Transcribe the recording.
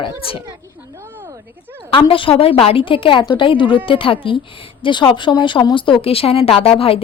করাচ্ছে। আমরা সবাই বাড়ি থেকে এতটাই দূরত্বে থাকি যে সব সময় সমস্ত ওকেশানে দাদা ভাইদের।